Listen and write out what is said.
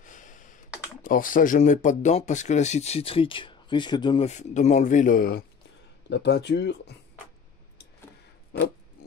Alors ça, je ne mets pas dedans parce que l'acide citrique risque de m'enlever la peinture. Hop.